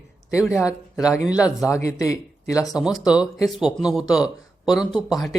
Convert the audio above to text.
तेवढ्यात रागिणीला जाग येते. तिला समजतं हे स्वप्न होतं, परंतु पहाटे.